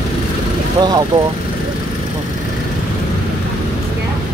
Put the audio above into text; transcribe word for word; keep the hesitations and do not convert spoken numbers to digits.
车好多。